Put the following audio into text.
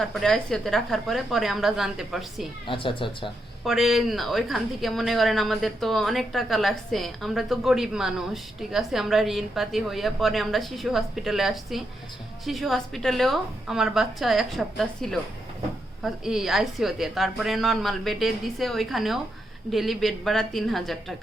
তারপরে আইসিইউতে রাখার পরে পরে আমরা জানতে পারছি। আচ্ছা আচ্ছা আচ্ছা। পরে ওইখান থেকে মনে করেন আমাদের তো অনেক টাকা লাগছে, আমরা তো গরিব মানুষ, ঠিক আছে, আমরা ঋণ পাতি হইয়া পরে আমরা শিশু হসপিটালে আসছি। শিশু হসপিটালেও আমার বাচ্চা এক সপ্তাহ ছিল এই আইসিইউতে, তারপরে নর্মাল বেডে দিছে, ওইখানেও ডেলি বেড ভাড়া 3000 টাকা।